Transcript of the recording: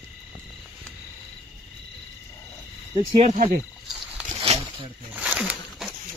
देख, शेर था देख।